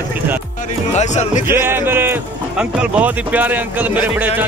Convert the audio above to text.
ये है मेरे अंकल, बहुत ही प्यारे अंकल, मेरे बड़े।